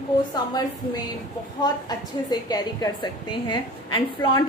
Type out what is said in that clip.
को समर्स में बहुत अच्छे से कैरी कर सकते हैं एंड फ्लॉन्ट।